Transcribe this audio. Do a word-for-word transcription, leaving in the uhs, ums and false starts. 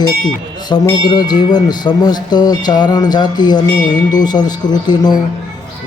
હતી. સમગ્ર જીવન સમસ્ત ચારણ જાતિ અને હિન્દુ સંસ્કૃતિનો.